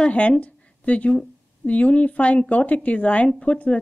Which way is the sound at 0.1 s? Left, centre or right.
Left.